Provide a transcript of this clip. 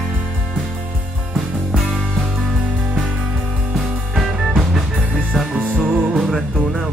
Missä mun suuret unelmat?